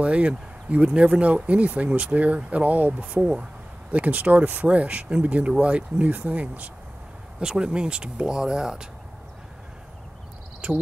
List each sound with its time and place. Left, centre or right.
0.0 s speech: right
7.3 s speech: centre
10.6 s speech: right